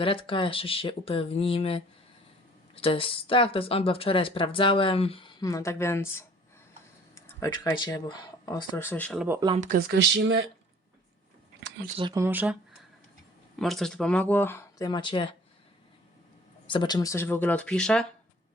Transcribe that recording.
Redka, jeszcze się upewnimy, że to jest tak, to jest on, bo wczoraj sprawdzałem. No tak więc. Oj, czekajcie, bo ostro coś, albo lampkę zgasimy. Może to coś pomoże? Może coś to pomogło? Tutaj macie. Zobaczymy, czy coś w ogóle odpisze.